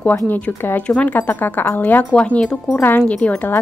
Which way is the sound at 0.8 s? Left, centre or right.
Centre.